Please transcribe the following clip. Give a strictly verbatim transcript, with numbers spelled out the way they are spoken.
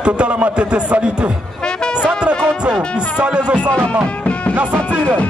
Totala Matete salite. Centre Konzo, misala ezosalama na satire.